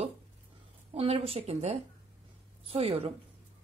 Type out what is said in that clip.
Onları bu şekilde soyuyorum.